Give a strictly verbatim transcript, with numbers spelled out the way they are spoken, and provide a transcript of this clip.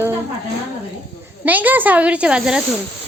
नाही ग, सावळीच्या बाजारातून.